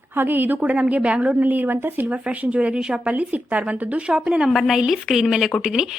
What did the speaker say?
ಹಾಗೆ ಇದು ಕೂಡ ನಮಗೆ ಬ್ಯಾಂಗ್ಳೂರ್ನಲ್ಲಿ ಇರುವಂಥ silver fashion jewellery ಶಾಪಲ್ಲಿ ಸಿಗ್ತಾ ಇರುವಂಥದ್ದು. ಶಾಪಿನ ನಂಬರ್ನ ಇಲ್ಲಿ ಸ್ಕ್ರೀನ್ ಮೇಲೆ ಕೊಟ್ಟಿದ್ದೀನಿ.